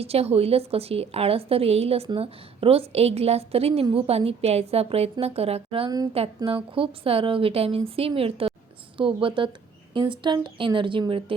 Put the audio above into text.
इच्छा होईलच कशी? आळस तर येईलच ना. रोज एक ग्लास तरी निंबू पाणी प्यायचा प्रयत्न करा, कारण त्यातनं खूप सारं व्हिटॅमिन सी मिळतं, सोबतच इन्स्टंट एनर्जी मिळते.